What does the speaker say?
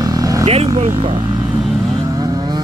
Gyerünk, Baluka!